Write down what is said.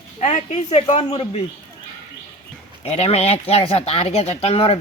হ্যাঁ, কি সে কোন মুরব্বি? এরে মেয়ে কি আছে তার কে তোর।